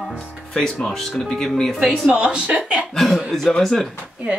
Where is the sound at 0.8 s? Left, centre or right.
Centre.